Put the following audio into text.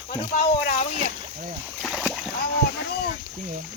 มาดูปลาโอดอ่ะบางเอียด อะไรอ่ะ ปลาโอดมาดู จริงเหรอ